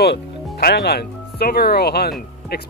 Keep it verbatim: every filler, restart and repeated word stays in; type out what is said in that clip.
다양한 several한.